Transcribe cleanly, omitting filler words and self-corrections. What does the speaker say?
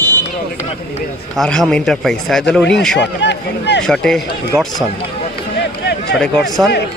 আরহাম enterprise Saidul winning shot, শটে Godson, শটে Godson.